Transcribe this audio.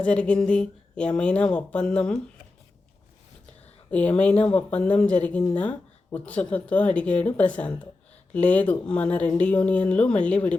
జరిగింది? ఏమైనా ఒప్పందం జరిగిందా? ఉత్సుకతతో అడిగాడు ప్రశాంత్. లేదు. మన రెండు యూనియన్లూ మళ్ళీ.